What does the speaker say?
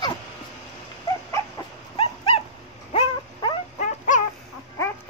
(no speech)